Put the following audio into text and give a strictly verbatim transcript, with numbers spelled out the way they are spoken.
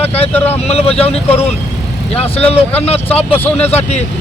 काय तर अंमलबजावणी करून या असल्या लोकांना चाप बसवण्यासाठी.